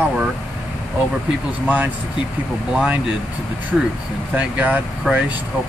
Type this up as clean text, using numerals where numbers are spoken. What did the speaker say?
Power over people's minds to keep people blinded to the truth. And thank God Christ opened